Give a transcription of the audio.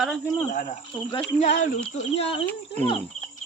Parang si ma'am. Wala na. Hugas niya, luto niya.